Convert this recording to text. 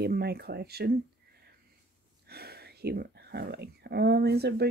In my collection. I'm like, oh, these are big.